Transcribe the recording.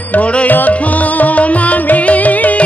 বড় অধম আমি।